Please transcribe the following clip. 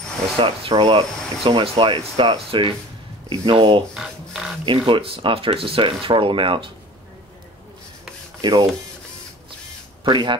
I start to throttle up, it's almost like it starts to ignore inputs after it's a certain throttle amount. It'll pretty happy.